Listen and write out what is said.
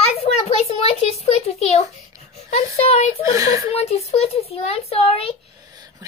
I just want to play some 1-2 Switch with you. I'm sorry. I just want to play some 1-2 Switch with you. I'm sorry.